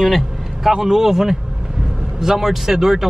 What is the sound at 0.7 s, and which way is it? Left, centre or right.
Speech, centre.